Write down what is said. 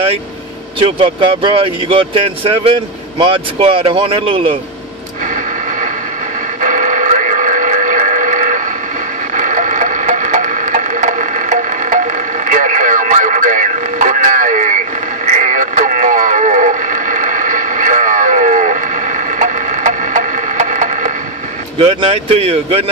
Night, Chupacabra, you go 10-7, Mod Squad, Honolulu. Yes, sir, my friend. Good night. See you tomorrow. Ciao. Good night to you. Good night.